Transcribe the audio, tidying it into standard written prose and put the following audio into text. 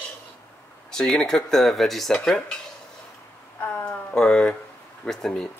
So you're going to cook the veggies separate? Or with the meat?